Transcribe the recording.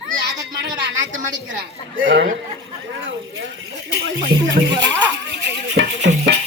நீ அதுக்கு மடங்கடா, நான் மடிக்கிறேன்.